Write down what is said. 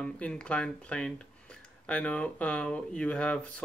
inclined plane. I know you have